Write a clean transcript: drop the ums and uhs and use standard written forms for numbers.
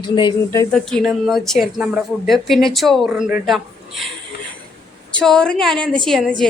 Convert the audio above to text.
ഉണ്ടായിരുന്നു കേട്ടോ. ഇതൊക്കെയാണ് ഇന്ന് ഉച്ചയിലത്തെ നമ്മുടെ ഫുഡ്. പിന്നെ ചോറുണ്ട് കേട്ടോ. ചോറ് ഞാൻ എന്താ ചെയ്യാന്ന് വെച്ച്.